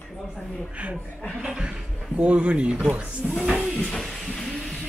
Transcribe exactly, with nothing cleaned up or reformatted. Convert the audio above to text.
こういうふうに行くわけです。